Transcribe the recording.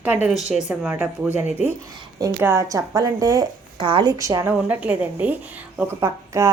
Continuous చేసామన్నమాట పూజ అనేది. ఇంకా చెప్పాలంటే ఖాళీ క్షణం ఉండట్లేదండి. ఒక పక్క.